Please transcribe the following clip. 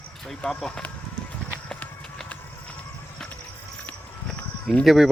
போய் பார்ப்போம். இங்கே போய்.